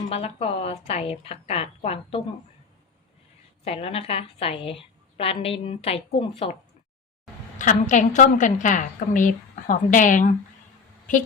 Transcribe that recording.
มะละกอใส่ผักกาดกวางตุ้ง ใส่แล้วนะคะ ใส่ปลานิลใส่กุ้งสด ทำแกงส้มกันค่ะ ก็มีหอมแดง พริก